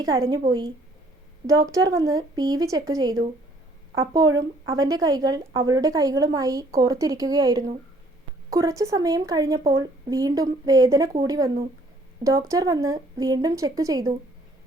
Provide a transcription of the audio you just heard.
കരഞ്ഞുപോയി. Doctor വന്ന് PV check ചെയ്തു. അപ്പോഴും അവൻ്റെ കൈകൾ അവളുടെ കൈകളുമായി കോർത്തിരിക്കുകയായിരുന്നു. കുറച്ചു സമയം കഴിഞ്ഞപ്പോൾ വീണ്ടും വേദന കൂടി വന്നു. ഡോക്ടർ വന്ന് വീണ്ടും ചെക്ക് ചെയ്തു.